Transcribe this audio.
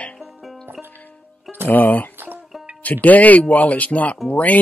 Today, while it's not raining,